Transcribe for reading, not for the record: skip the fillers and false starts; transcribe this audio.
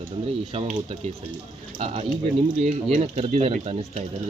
ಅಂದರೆ ಈ ಶವಹೂತ ಕೇಸಲ್ಲಿ ಈಗ ನಿಮಗೆ ಏನಕ್ಕೆ ಕರೆದಿದ್ದಾರೆ ಅಂತ ಅನಿಸ್ತಾ ಇದೆ?